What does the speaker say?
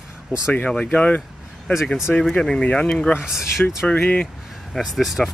We'll see how they go. As you can see, we're getting the onion grass shoot through here. As this stuff